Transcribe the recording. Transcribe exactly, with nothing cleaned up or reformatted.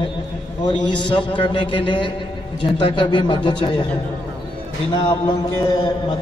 और ये सब करने के लिए जनता का भी मदद चाहिए है। बिना आप लोगों के।